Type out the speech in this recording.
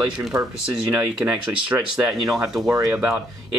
Purposes, you know, you can actually stretch that and you don't have to worry about it.